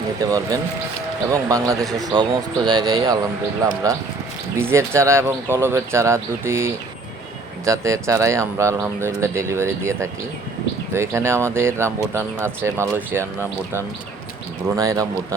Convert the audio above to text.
নিতে পারবেন। এবং বাংলাদেশের সমস্ত জায়গায় আলহামদুলিল্লাহ আমরা বীজের চারা এবং কলবের চারা দুটি জাতের চারাই আমরা আলহামদুলিল্লাহ ডেলিভারি দিয়ে থাকি। তো এখানে আমাদের রামবুটান আছে, Malaysian rambutan, Brunei rambutan.